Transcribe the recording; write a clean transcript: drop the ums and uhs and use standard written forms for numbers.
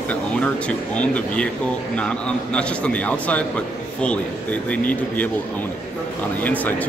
The owner to own the vehicle, not just on the outside, but fully. They need to be able to own it on the inside too.